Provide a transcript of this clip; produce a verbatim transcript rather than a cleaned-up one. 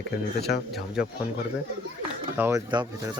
কেউ নিতে চাও ঝপঝপ ফোন করবে। তাও দাও ভিতরে।